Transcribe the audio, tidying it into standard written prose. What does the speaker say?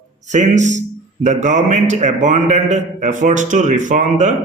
Since the government abandoned efforts to reform the